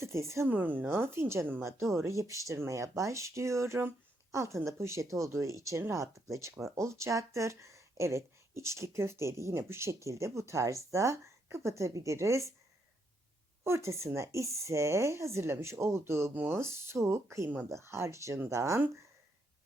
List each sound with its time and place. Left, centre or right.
0.0 s speech: right
0.4 s a woman's voice: right
13.7 s speech: right
16.3 s speech: right
16.6 s a woman's voice: right